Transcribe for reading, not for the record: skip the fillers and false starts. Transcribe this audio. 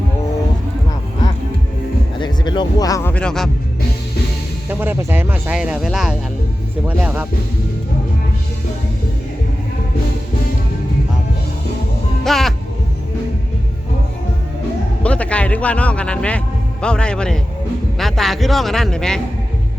โอ้ มา อันนี้ก็สิเป็นโรงครัวเฮาครับพี่น้องครับ ยังบ่ได้ไปไสมาไสนะ เวลาอันสิหมดแล้วครับ ครับ เบิ่งแต่ไกลนึกว่าน้องอันนั้นแหม เว้าได้บ่นี่ หน้าตาคือน้องอันนั้นเห็นไหม